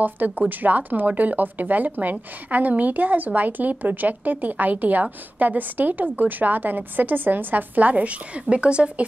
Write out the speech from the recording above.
Of the Gujarat model of development, and the media has widely projected the idea that the state of Gujarat and its citizens have flourished because of